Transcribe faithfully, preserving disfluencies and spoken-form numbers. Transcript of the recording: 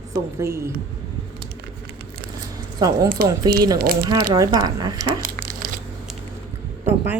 ส่งฟรี สององค์ส่งฟรีหนึ่งองค์ห้าร้อยบาทนะคะ ต่อไป